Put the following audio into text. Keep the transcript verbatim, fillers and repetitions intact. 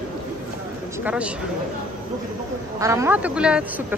Короче, ароматы гуляют, супер.